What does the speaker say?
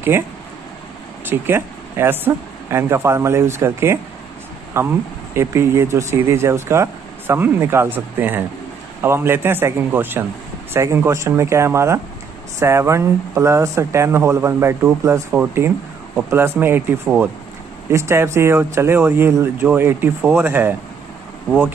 के, ठीक है, एस एन का फार्मूला यूज करके हम एपी ये जो सीरीज है उसका सम निकाल सकते हैं। अब हम लेते हैं second question. Second question में क्या है हमारा 7 + 10 whole 1/2 + 14 और प्लस में 84, इस टाइप से ये चले। और ये जो 84 है वो।